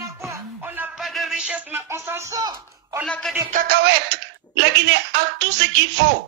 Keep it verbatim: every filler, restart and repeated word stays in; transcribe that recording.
On n'a pas de richesse, mais on s'en sort. On n'a que des cacahuètes. La Guinée a tout ce qu'il faut.